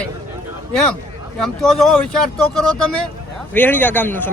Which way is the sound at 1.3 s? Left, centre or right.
Centre.